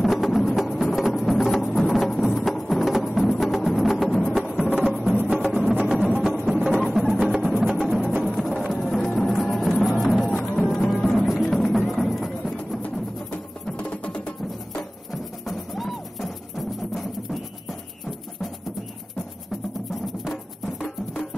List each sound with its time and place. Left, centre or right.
0.0 s music: centre
10.5 s music: centre
13.3 s music: centre
20.8 s music: left